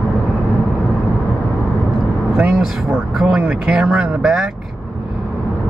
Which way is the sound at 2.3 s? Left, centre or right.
Centre.